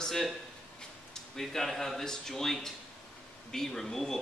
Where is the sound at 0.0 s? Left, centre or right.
Centre.